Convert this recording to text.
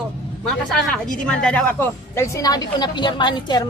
Mga kasama, didimanda daw ako dahil sinabi ko na pinirmahan ni Chairman.